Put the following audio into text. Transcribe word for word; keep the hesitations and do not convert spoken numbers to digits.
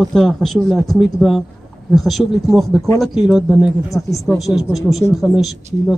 אותה, חשוב להתמיד בה וחשוב לתמוך בכל הקהילות בנגב. צריך לזכור שיש בו שלושים וחמש קהילות.